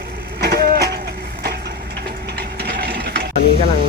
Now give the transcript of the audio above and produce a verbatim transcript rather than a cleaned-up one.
ตอนนี้กำลัง